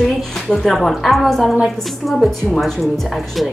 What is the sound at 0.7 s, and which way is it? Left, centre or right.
A woman's voice, centre.